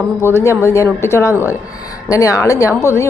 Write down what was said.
അമ്മ പൊതിഞ്ഞാൽ മതി, ഞാൻ ഒട്ടിച്ചോളാമെന്ന് പറഞ്ഞു. അങ്ങനെ ആൾ ഞാൻ പൊതിഞ്ഞ്.